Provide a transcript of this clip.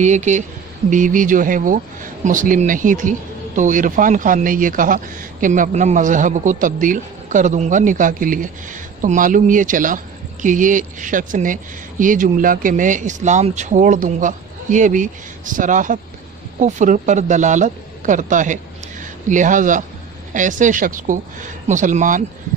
ये कि बीवी जो है वो मुस्लिम नहीं थी, तो इरफान ख़ान ने ये कहा कि मैं अपना मज़हब को तब्दील कर दूँगा निकाह के लिए। तो मालूम ये चला कि ये शख्स ने ये जुमला कि मैं इस्लाम छोड़ दूँगा, ये भी सराहत कुफ्र पर दलालत करता है। लिहाजा ऐसे शख्स को मुसलमान।